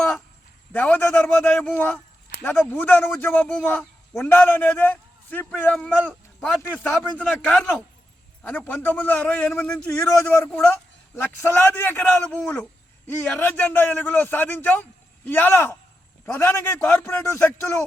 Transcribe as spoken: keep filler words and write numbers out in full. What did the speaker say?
దేవత ధర్మాదాయ భూమా లేదా భూదాన ఉద్యమ భూమా ఉండాలనేదే సిపిఎంఎల్ పార్టీ స్థాపించిన కారణం అని పంతొమ్మిది వందల అరవై ఎనిమిది నుంచి ఈ రోజు వరకు కూడా లక్షలాది ఎకరాల భూములు ఈ ఎర్ర జెండా ఎలుగులో సాధించాం. ఇవాళ ప్రధానంగా ఈ కార్పొరేటివ్ శక్తులు.